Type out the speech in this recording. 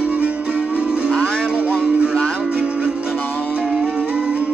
I'm a wanderer, I'll keep drifting on.